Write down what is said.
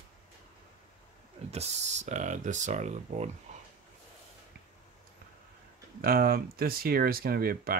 This side of the board. This here is going to be a back.